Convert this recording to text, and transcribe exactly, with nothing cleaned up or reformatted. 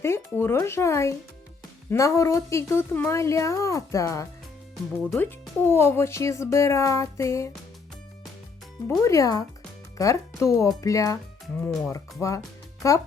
Урожай. На город ідуть малята, будуть овочі збирати. Буряк, картопля, морква, капуста.